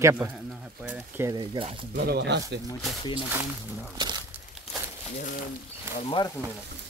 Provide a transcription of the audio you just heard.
¿Qué pues? No se puede. Qué desgracia. No lo bajaste. Mucha espina tiene. Y el almuerzo, mira.